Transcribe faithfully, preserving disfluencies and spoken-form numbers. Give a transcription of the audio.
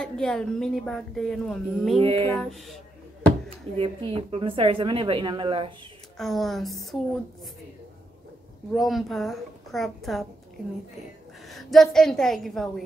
Girl mini bag there, you know, mink Yeah. lash. Yeah, people. I'm sorry, so I never in a my lash. I want suits, romper, crop top, anything. Just enter a giveaway.